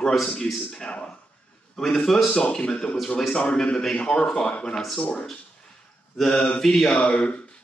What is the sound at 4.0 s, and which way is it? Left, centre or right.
Speech, left.